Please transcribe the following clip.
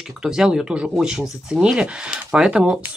Кто взял ее, тоже очень заценили. Поэтому